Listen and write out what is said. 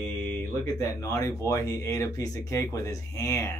Look at that naughty boy. He ate a piece of cake with his hand.